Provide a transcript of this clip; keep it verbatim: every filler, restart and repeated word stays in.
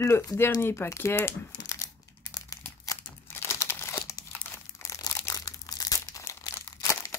Le dernier paquet.